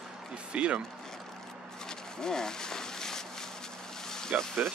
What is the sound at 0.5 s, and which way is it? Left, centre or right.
Speech, right.